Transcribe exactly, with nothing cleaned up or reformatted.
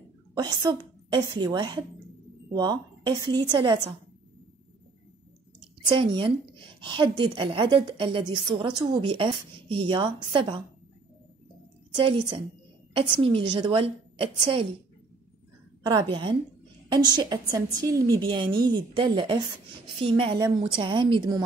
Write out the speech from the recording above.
احسب F لواحد و F لثلاثة. ثانيا، حدد العدد الذي صورته ب F هي سبعة. ثالثا، أتمم الجدول التالي. رابعا، أنشئ التمثيل المبياني للدالة F في معلم متعامد.